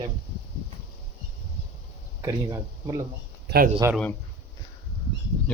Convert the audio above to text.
કરીએ કાંઈક, મતલબ થાય તો સારું એમ.